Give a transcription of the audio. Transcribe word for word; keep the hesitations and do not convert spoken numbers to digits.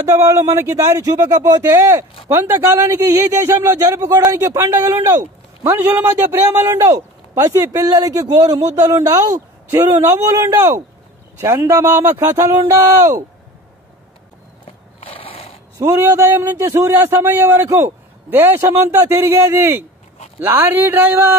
పెద్దవాళ్ళు మనకి దారి చూపకపోతే కొంతకాలానికి ఈ దేశంలో జరుపుకోవడానికి పండగలుండవు, మనుషుల మధ్య ప్రేమలుండవు, పసి పిల్లలకి గోరు ముద్దలుండవు, చిరు నవ్వులుండవు, చందమామ కథలుండవు. సూర్యోదయం నుంచి సూర్యాస్తమయం వరకు దేశమంతా తిరిగేది లారీ డ్రైవర్.